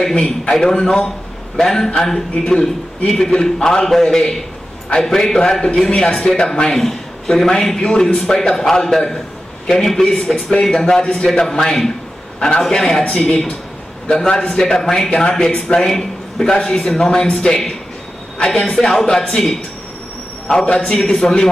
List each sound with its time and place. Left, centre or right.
0.1 s a man's voice: centre
14.5 s a man's voice: centre
15.9 s a man's voice: centre
21.0 s a man's voice: centre